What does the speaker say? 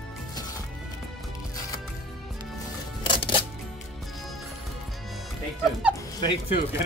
Take two. Take two. Get